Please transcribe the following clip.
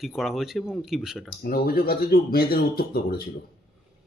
কি করা হয়েছে এবং কি বিষয়টা? মানে অভিযোগ আছে যে ও মেয়েদের উত্ত্যক্ত করেছিল।